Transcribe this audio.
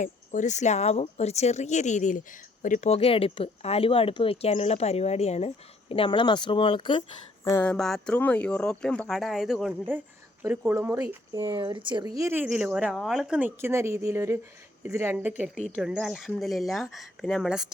ഒരു സ്ലാബും ഒരു ചെറിയ രീതിയിൽ ഒരു പുകയടുപ്പ്, ആലുവ അടുപ്പ് വെക്കാനുള്ള പരിപാടിയാണ്. പിന്നെ നമ്മളെ മസ്റൂമുകൾക്ക് ബാത്റൂം യൂറോപ്യൻ പാടായതുകൊണ്ട് ഒരു കുളിമുറി ഒരു ചെറിയ രീതിയിൽ ഒരാൾക്ക് നിൽക്കുന്ന രീതിയിലൊരു ഇത് രണ്ട് കെട്ടിയിട്ടുണ്ട്. അൽഹംദുലില്ലാ. പിന്നെ നമ്മളെ.